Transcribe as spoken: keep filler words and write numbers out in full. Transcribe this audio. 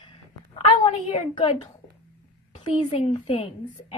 I want to hear good, pleasing things.